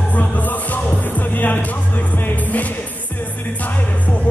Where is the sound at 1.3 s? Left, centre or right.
Left.